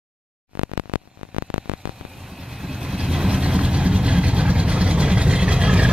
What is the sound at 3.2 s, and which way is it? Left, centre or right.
Vehicle, right.